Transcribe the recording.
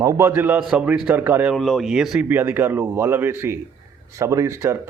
మహబూబాబాద్ జిల్లా sub registrar కార్యాలయంలో ACB అధికారులు వలవేసి సబ్ రిజిస్టార్.